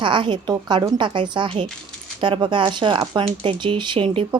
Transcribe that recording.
आहे तो काढून टाकायचा आहे. तर बघा, असं आपण त्याची शेंडी.